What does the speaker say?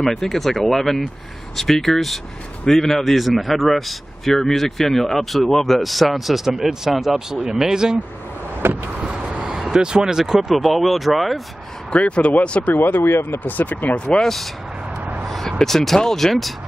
I think it's like 11 speakers. They even have these in the headrests. If you're a music fan, you'll absolutely love that sound system. It sounds absolutely amazing. This one is equipped with all-wheel drive. Great for the wet, slippery weather we have in the Pacific Northwest. It's intelligent.